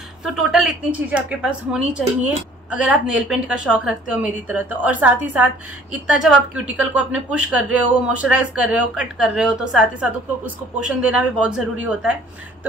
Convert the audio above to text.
तो टोटल इतनी चीज़ें आपके पास होनी चाहिए अगर आप नेल पेंट का शौक रखते हो मेरी तरह तो। और साथ ही साथ इतना जब आप क्यूटिकल को अपने पुश कर रहे हो, मॉइस्चराइज कर रहे हो, कट कर रहे हो, तो साथ ही साथ उसको पोषण देना भी बहुत ज़रूरी होता है। तो